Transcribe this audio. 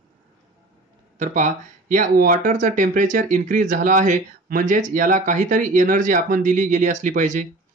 तर पहा, या वॉटरचं टेम्परेचर इन्क्रीज झालं आहे, म्हणजेच याला काहीतरी एनर्जी आपण दिली गेली असली पाहिजे.